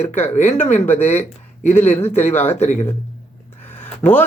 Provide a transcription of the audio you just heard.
இருக்க வேண்டும் என்பது இதிலிருந்து தெளிவாக தெரிகிறது.